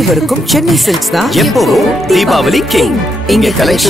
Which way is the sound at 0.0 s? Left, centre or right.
Centre.